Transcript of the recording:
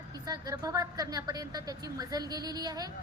तिचा गर्भपात करण्यापर्यंत त्याची मजल गेलेली आहे.